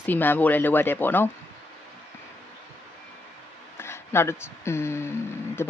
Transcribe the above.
စီမံဖို့လည်းလိုအပ်တယ်ပေါ့နော်။နောက်ဒီ